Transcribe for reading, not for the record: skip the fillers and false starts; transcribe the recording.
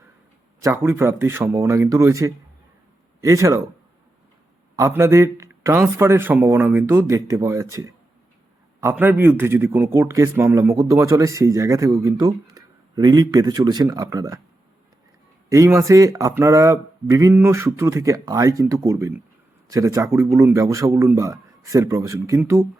চাকুরি প্রাপ্তির সম্ভাবনা কিন্তু রয়েছে। এছাড়াও আপনাদের ট্রান্সফারের সম্ভাবনা কিন্তু দেখতে পাওয়া যাচ্ছে। আপনার বিরুদ্ধে যদি কোনো কোর্ট কেস, মামলা, মোকদ্দমা চলে, সেই জায়গা থেকেও কিন্তু রিলিফ পেতে চলেছেন আপনারা। এই মাসে আপনারা বিভিন্ন সূত্র থেকে আয় কিন্তু করবেন, সেটা চাকুরি বলুন, ব্যবসা বলুন বা সেলফ প্রফেশন। কিন্তু